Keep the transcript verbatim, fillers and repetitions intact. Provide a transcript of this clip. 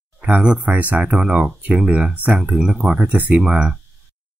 ทางรถไฟสายตะวันออกเฉียงเหนือสร้างถึงนครราชสีมา